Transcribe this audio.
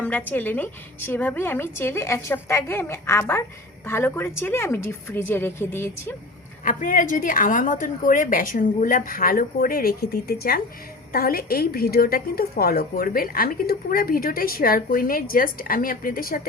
আমরা চেলে নিই, সেভাবেই আমি চেলে এক সপ্তাহ আগে আমি আবার ভালো করে চেলে আমি ডিপ ফ্রিজে রেখে দিয়েছি। আপনারা যদি আমার মতন করে বেসনগুলা ভালো করে রেখে দিতে চান তাহলে এই ভিডিওটা কিন্তু ফলো করবেন। আমি কিন্তু পুরো ভিডিওটাই শেয়ার করি নাই, জাস্ট আমি আপনাদের সাথে।